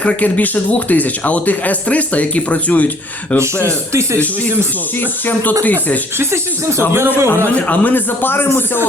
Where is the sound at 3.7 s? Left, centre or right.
Right.